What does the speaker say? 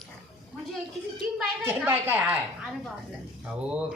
म्हणजे किती, तीन बायका आहे का? तीन बायका आहे. अरे बापरे. अहो.